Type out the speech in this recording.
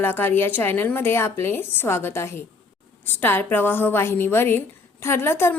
कलाकार या चॅनलमध्ये आपले स्वागत आहे. स्टार प्रवाह वाहिनीवरील ठरलं तर.